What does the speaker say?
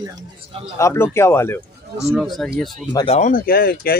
आप लोग क्या वाले हो? हम लोग सर ये सूट बताओ ना, क्या है, क्या?